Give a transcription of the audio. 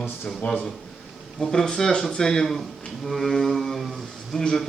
Вноситься в базу. Попри все, що це є дуже.